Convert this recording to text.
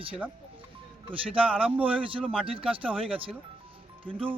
ছিলাম, তো সেটা আরম্ভ হয়ে গেছিলো, মাটির কাজটা হয়ে গেছিলো, কিন্তু।